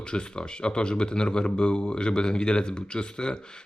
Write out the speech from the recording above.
Czystość, o to, żeby ten rower był, żeby ten widelec był czysty.